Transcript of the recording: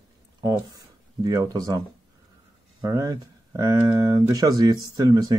of the Autozam. Alright, and the chassis is still missing.